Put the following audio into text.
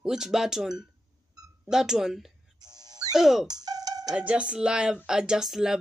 Which button? That one. Oh, I just love.